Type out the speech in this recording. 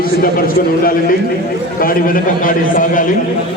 సిద్ధపరచుకొని ఉండాలండి. కాడి వెనక కాడి సాగాలి.